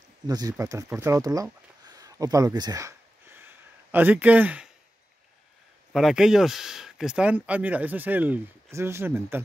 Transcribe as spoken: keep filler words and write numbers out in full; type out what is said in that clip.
No sé si para transportar a otro lado o para lo que sea. Así que, para aquellos que están... Ah, mira, ese es el, ese es el semental.